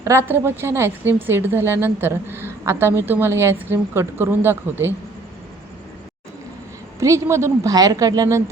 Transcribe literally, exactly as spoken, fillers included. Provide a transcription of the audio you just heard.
रात्रभर छान ice cream set झाल्यानंतर आता मी तुम्हाला हे ice cream cut करून दाखवते. फ्रीजमधून बाहेर काढल्यानंतर.